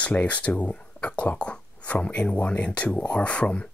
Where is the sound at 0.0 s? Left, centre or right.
Left.